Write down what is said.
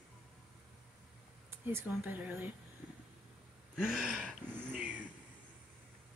He's going to bed early. No.